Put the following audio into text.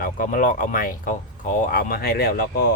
เราก็มาลอกเอาใหม่เขาเอามาให้แล้วเราก็